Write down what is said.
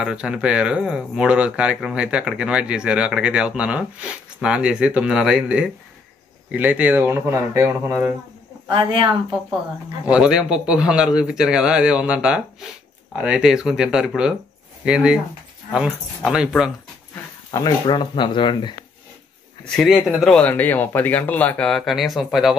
చనిపోయారు. మూడో రోజు కార్యక్రమం అయితే అక్కడికి ఇన్వైట్ చేశారు, అక్కడికైతే వెళ్తున్నాను. స్నానం చేసి 9:30 అయింది. వీళ్ళైతే ఏదో వండుకున్నారంటే వండుకున్నారు. ఉదయం పప్పు గోంగూర చూపించాను కదా, అదే ఉందంట. అదైతే వేసుకుని తింటారు ఇప్పుడు. ఏంది అన్నం ఇప్పుడు వండుతున్నాను చూడండి. సిరి అయితే నిద్రపోదండి ఏమో 10 గంటల దాకా, కనీసం 10.